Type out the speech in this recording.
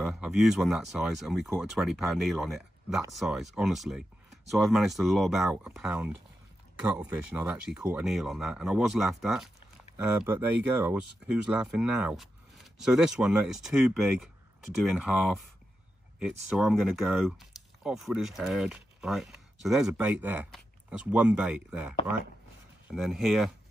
I've used one that size and we caught a 20-pound eel on it, that size, honestly. So I've managed to lob out a pound cuttlefish and I've actually caught an eel on that. And I was laughed at, but there you go. Who's laughing now? So this one, look, it's too big to do in half. So I'm going to go off with his head, right? So there's a bait there. That's one bait there, right? And then here,